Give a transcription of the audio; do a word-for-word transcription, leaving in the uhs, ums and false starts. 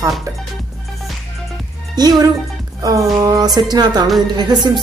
Heart. ഈ ഒരു സെറ്റിനകത്താണ് ഇതിന്റെ രഹസ്യം.